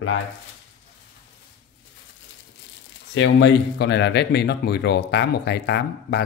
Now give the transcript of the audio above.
Like. Xiaomi, con này là Redmi Note 10 Pro 8128.